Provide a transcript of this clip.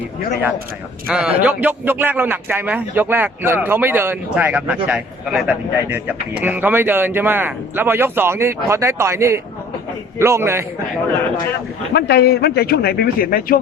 ไม่ยากเท่าไหร่ครับ ยกแรกเราหนักใจไหมยกแรกเหมือนเขาไม่เดิน ใช่ครับหนักใจก็เลยตัดสินใจเดินจับตีครับ เขาไม่เดินใช่ไหมแล้วพอยกสองนี่พอได้ต่อยนี่โล่งเลย มั่นใจช่วงไหนเป็นพิเศษไหมช่วง